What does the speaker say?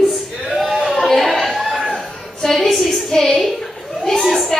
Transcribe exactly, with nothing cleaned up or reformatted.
Yeah. So this is tea. This is.